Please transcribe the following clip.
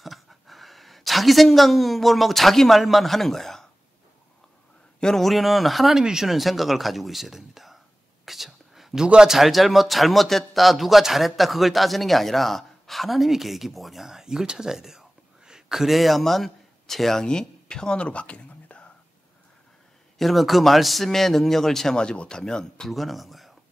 자기 생각만 하고 자기 말만 하는 거야. 여러분, 우리는 하나님이 주시는 생각을 가지고 있어야 됩니다. 그렇죠? 누가 잘못했다, 누가 잘했다 그걸 따지는 게 아니라 하나님의 계획이 뭐냐 이걸 찾아야 돼요. 그래야만 재앙이 평안으로 바뀌는 겁니다. 여러분, 그 말씀의 능력을 체험하지 못하면 불가능한 거예요.